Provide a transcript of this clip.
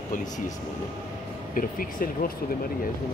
Catolicismo, ¿no? Pero fíjese el rostro de María, es un